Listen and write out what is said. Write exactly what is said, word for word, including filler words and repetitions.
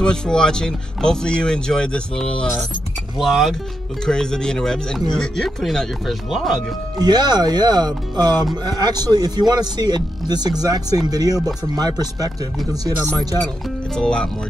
So much for watching. Hopefully you enjoyed this little uh, vlog with Creators of the Interwebs, and Yeah. you're, you're putting out your first vlog. Yeah, yeah. Um, actually, if you want to see it, this exact same video, but from my perspective, you can see it on my channel. It's a lot more.